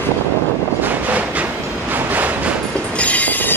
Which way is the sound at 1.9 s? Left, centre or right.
Right.